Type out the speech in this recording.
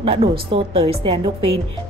Đã đổ xô tới Sihanoukville.